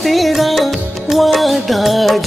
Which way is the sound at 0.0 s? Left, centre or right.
Centre.